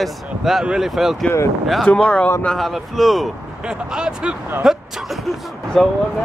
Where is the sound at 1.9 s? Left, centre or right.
Centre.